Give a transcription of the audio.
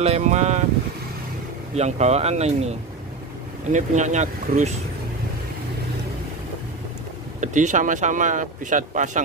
Lema yang bawaan ini punyanya Grus. Jadi sama-sama bisa dipasang.